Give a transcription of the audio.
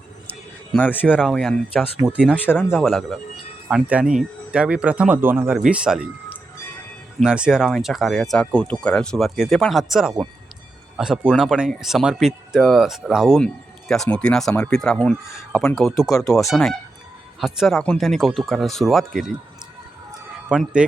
नरसिंहराव यांच्या स्मृतींना शरण जावं लागलं आणि त्यांनी त्यावेळी प्रथमच 2020 साली नरसिंहराव यांच्या कार्याचा कौतुक करायला सुरुवात केली. ते पण हातचं राखून, असं पूर्णपणे समर्पित राहून, त्या स्मृतींना समर्पित राहून आपण कौतुक करतो असं नाही, हातचं राखून त्यांनी कौतुक करायला सुरुवात केली. पण ते.